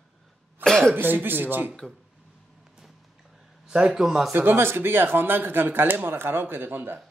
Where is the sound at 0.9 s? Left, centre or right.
Right.